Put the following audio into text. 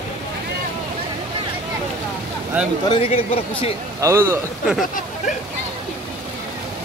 ಬರೋ ಖುಷಿ. ಹೌದು.